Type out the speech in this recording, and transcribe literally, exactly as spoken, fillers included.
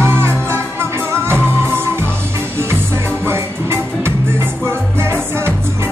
Like my mom, she loves me the same way. This world there's.